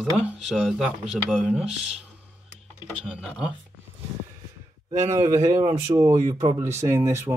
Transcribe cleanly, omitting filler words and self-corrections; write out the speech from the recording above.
So that was a bonus. Turn that off. Then over here, I'm sure you've probably seen this one.